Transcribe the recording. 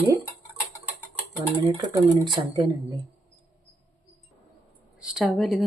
1 minute 2 minutes అంతేనండి. Stove వెలిగించి.